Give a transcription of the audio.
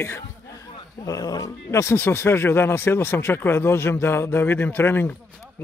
Ja sam se osvežio danas, jedva sam čekao da dođem da vidim trening.